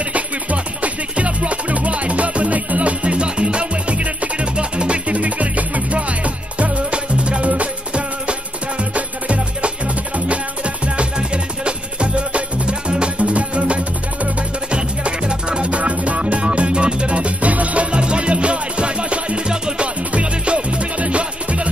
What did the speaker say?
Kick with pride. We say get up, rock with the ride. Terminate the love, say side. Now we're kicking it, kicking it, but big, big, gonna kick with pride. Side by side in the jungle, but bring up the show, bring up the try, bring up the.